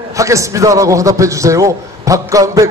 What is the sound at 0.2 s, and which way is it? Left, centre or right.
A man's voice, right.